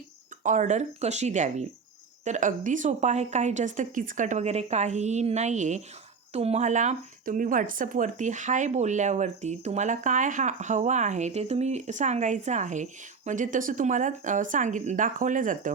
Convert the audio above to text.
Order कशी द्यावी? तर अगदी सोपं आहे, काही जास्त किचकट वगैरे काहीही नाही आहे. तुम्ही व्हॉट्सअपवरती हाय बोलल्यावरती तुम्हाला काय हवं आहे ते तुम्ही सांगायचं आहे, म्हणजे तसं तुम्हाला दाखवलं जातं.